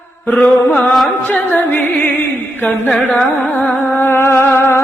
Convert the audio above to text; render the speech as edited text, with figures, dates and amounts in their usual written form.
ರೋಮಾಂಚನವೀ Kannada.